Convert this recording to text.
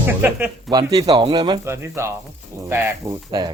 วันที่สองเลยมั้ย วันที่สองแตก ปูแตก